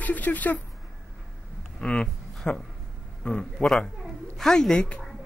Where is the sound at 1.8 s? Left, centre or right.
Centre.